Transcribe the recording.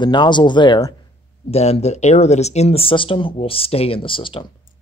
The nozzle there, then the air that is in the system will stay in the system.